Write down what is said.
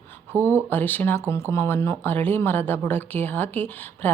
ಹೂವು, ಅರಿಶಿಣ, ಕುಂಕುಮವನ್ನು ಅರಳಿ ಮರದ ಬುಡಕ್ಕೆ ಹಾಕಿ.